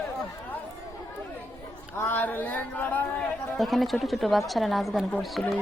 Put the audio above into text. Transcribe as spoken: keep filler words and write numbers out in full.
এখানে ছোট ছোট বাচ্চারা নাচ গান করছিল।